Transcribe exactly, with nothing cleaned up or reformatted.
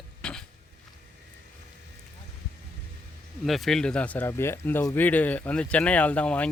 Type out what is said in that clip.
இந்த ஃபீல்டு தான் சார். அப்படியே இந்த வீடு வந்து சென்னை ஆள் தான் வாங்கி.